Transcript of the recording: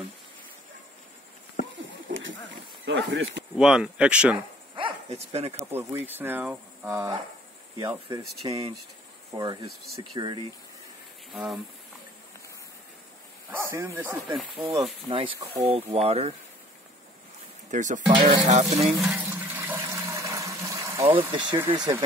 One, action. It's been a couple of weeks now. The outfit has changed for his security. Assume this has been full of nice cold water. There's a fire happening. All of the sugars have been